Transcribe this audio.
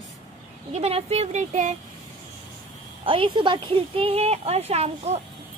ये मेरा फेवरेट है और ये सुबह खिलते हैं और शाम को।